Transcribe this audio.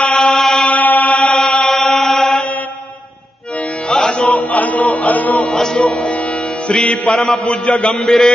असो असो असो असो. श्री परमपूज्य गंभीरे.